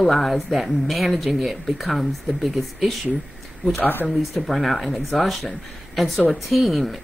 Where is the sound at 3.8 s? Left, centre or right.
Left.